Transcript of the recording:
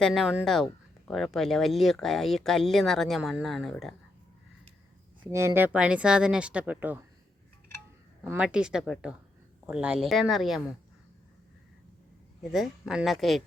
തന്നെ ഉണ്ടാവും, കുഴപ്പമില്ല. വലിയ ഈ കല്ല് നിറഞ്ഞ മണ്ണാണ് ഇവിടെ. പിന്നെ എന്റെ പണി സാധനം ഇഷ്ടപ്പെട്ടോ? മമ്മട്ടി ഇഷ്ടപ്പെട്ടോ? കൊള്ളാല്ലേ? എന്നറിയാമോ? ഇത് മണ്ണൊക്കെ.